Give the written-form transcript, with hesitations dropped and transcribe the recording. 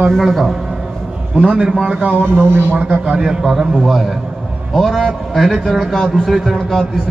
प्रांगण का पुनर्निर्माण का और नवनिर्माण का कार्य प्रारंभ हुआ है और पहले चरण का, दूसरे चरण का, तीसरे।